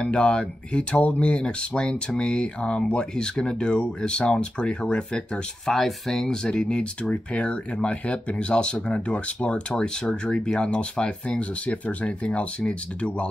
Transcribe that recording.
And he told me and explained to me what he's going to do. It sounds pretty horrific. There's 5 things that he needs to repair in my hip, and he's also going to do exploratory surgery beyond those 5 things to see if there's anything else he needs to do while